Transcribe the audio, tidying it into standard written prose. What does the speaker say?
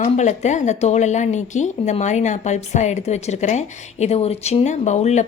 மாம்பழத்தை அந்த தோலெல்லாம் நீக்கி இந்த மாதிரி நான் பல்ப்ஸாக எடுத்து வச்சுருக்கிறேன். இதை ஒரு சின்ன பவுலில்